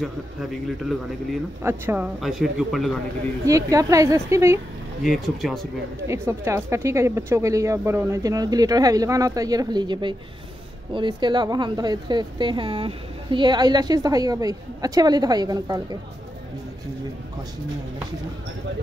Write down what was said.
Heavy glitter लगाने के लिए ना। अच्छा, आई शेड के ऊपर लगाने के लिए। ये क्या प्राइस है इसकी भाई? ये 150 रुपये में। 150 का, ठीक है। ये बच्चों के लिए या बड़ों ने जिन्होंने ग्लिटर हैवी लगाना होता है ये रख लीजिए भाई। और इसके अलावा हम देखते हैं ये आई लैशेज़ दिखाइएगा भाई, अच्छे वाले दिखाइएगा निकाल के। ये देखिए, ये काशी में आई लैशेज़ है।